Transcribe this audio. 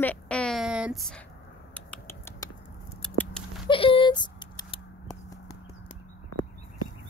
Mittens. Mittens.